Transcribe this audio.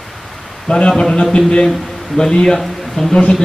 പാലാ പട്ടണത്തിന്റെ വലിയ സന്തോഷത്തിന്റെ.